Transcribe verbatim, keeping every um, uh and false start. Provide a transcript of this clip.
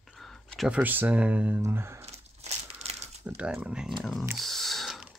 Jefferson, the Diamond Hands.